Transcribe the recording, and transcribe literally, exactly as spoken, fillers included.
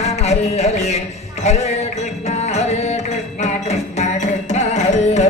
Hare Hare, Hare Krishna Hare Krishna Krishna Krishna Hare.